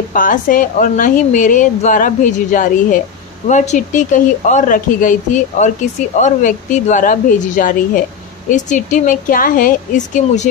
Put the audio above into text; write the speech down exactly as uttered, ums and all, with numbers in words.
पास है और न ही मेरे द्वारा भेजी जा रही है। वह चिट्ठी कहीं और रखी गई थी और किसी और व्यक्ति द्वारा भेजी जा रही है। इस चिट्ठी में क्या है, इसकी मुझे।